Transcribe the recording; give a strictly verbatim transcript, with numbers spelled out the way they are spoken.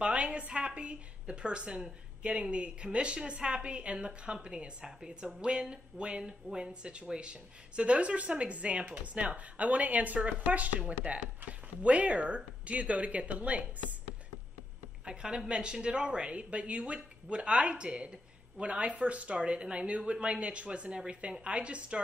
buying is happy, the person getting the commission is happy, and the company is happy. It's a win, win, win situation. So those are some examples. Now, I want to answer a question with that. Where do you go to get the links? I kind of mentioned it already, but you would, what I did when I first started, and I knew what my niche was and everything, I just started.